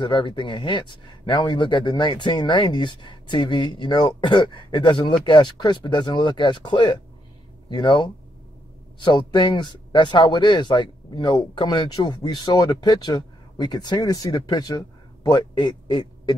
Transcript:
Of everything enhanced. Now when you look at the 1990s TV, you know, it doesn't look as crisp, it doesn't look as clear, you know? So things, that's how it is. Like, you know, coming to the truth, we saw the picture, we continue to see the picture, but it